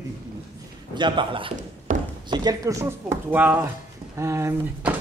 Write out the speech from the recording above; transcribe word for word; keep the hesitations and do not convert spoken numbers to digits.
Viens par là. J'ai quelque chose pour toi. Euh,